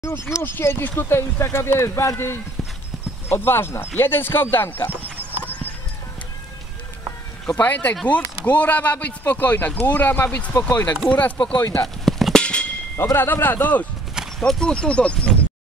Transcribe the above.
Już siedzisz tutaj, już taka, wiesz, bardziej odważna. Jeden skok, Danka. Tylko pamiętaj, góra ma być spokojna, góra ma być spokojna, góra spokojna. Dobra, dobra, dość. To tu dotknął.